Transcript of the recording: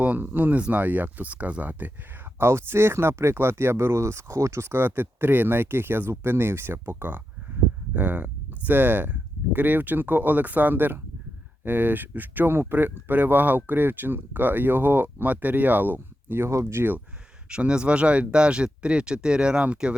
Ну, не знаю, як тут сказати. А в цих, наприклад, я беру, хочу сказати, три, на яких я зупинився поки. Це Кривченко Олександр. В чому перевага у Кривченка його матеріалу, його бджіл? Що незважаючи навіть 3-4 рамки.